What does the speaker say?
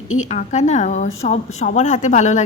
এই আঁকা না সবার হাতে ভালো লাগে।